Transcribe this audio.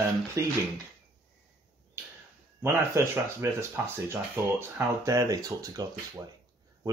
Pleading. When I first read this passage, I thought, how dare they talk to God this way?